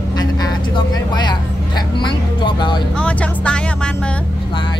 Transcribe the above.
អាជិះដល់ថ្ងៃវាយអាធាក់ម៉ាំងជាប់ហើយ អូចឹងស្ដាយបានមើល ស្ដាយ។